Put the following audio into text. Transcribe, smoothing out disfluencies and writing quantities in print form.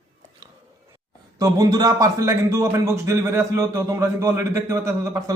তো বন্ধুরা, পার্সেলটা কিন্তু open box delivery আসলো। তো তোমরা কিন্তু অলরেডি দেখতে পাচ্ছ পার্সেল।